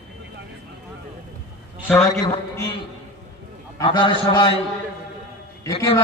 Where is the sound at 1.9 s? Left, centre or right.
Centre.